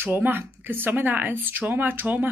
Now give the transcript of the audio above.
Trauma, because some of that is trauma. Trauma.